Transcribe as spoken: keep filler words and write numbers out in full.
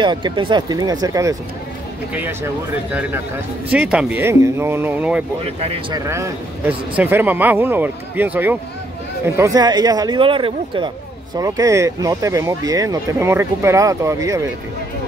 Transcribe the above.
¿Qué pensás, Tilín, acerca de eso? Es que ella se aburre estar en la casa. Sí, también. No, no, no es. Por estar encerrada. Es, se enferma más uno, pienso yo. Entonces ella ha salido a la rebúsqueda. Solo que no te vemos bien, no te vemos recuperada todavía, Betty.